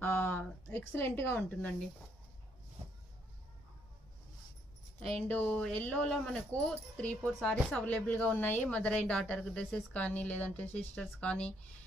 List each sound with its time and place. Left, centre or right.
0.0 s a sound: left
0.7 s a woman's voice: left
5.3 s speech: left
7.3 s speech: centre
7.8 s speech: centre